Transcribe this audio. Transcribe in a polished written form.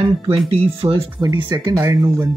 21st, 22nd, I don't know when.